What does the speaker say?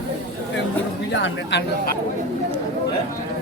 মুরব্বীরা।